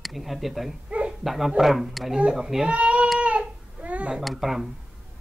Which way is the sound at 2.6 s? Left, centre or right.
Right.